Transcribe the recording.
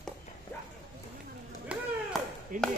Ini.